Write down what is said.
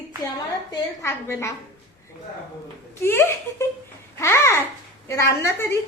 দিচ্ছি, আমার আর তেল থাকবে না। কি? হ্যাঁ, রান্নাতে।